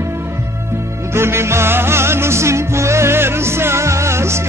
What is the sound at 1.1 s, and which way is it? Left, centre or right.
Music, right.